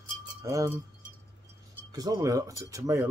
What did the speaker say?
Because normally, to me, a